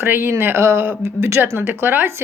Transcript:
України, бюджетна декларація.